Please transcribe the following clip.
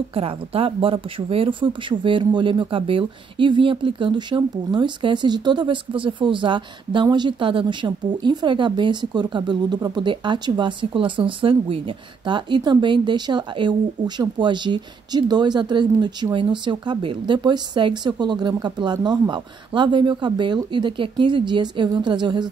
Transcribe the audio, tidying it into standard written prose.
Cravo, tá? Bora pro chuveiro. Fui pro chuveiro, molhei meu cabelo e vim aplicando o shampoo. Não esquece de toda vez que você for usar, dar uma agitada no shampoo, esfregar bem esse couro cabeludo para poder ativar a circulação sanguínea, tá? E também deixa o shampoo agir de 2 a 3 minutinhos aí no seu cabelo. Depois segue seu cronograma capilar normal. Lavei meu cabelo e daqui a 15 dias eu venho trazer o resultado.